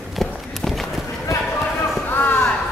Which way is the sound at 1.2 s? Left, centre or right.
Left.